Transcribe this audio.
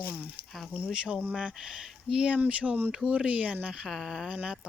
พาคุณผู้ชมมา เยี่ยมชมทุเรียนนะคะณต